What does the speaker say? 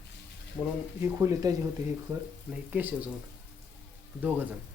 म्हणून ही खोली त्याची होती, ही घर आणि हे केशवचं होतं, दोघं जण.